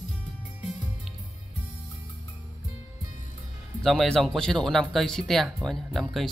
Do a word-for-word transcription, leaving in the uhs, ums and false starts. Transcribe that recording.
Dòng này dòng có chế độ năm cây system các bác nhé, năm cây.